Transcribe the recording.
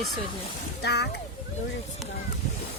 Сьогодні? Так, дуже цікаво.